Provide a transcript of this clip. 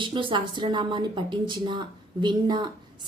విష్ణు సహస్రనామాన్ని పఠించినా విన్నా.